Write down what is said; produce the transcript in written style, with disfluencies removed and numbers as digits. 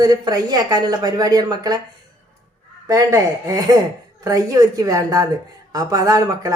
ഒരു ഫ്രൈ ആക്കാനുള്ള പരിപാടിയാണ് മക്കളെ. വേണ്ടേ? ഫ്രൈ ഒരുക്കി വേണ്ടാന്ന്. അപ്പോൾ അതാണ് മക്കളെ.